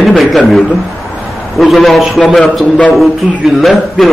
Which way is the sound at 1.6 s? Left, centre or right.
Centre.